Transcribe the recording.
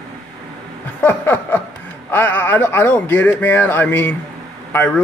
I don't get it, man. I mean, I really.